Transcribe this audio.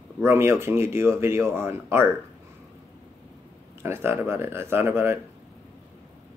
Romeo, can you do a video on art? And I thought about it. I thought about it.